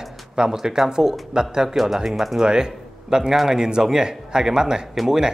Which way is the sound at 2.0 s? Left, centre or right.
Centre.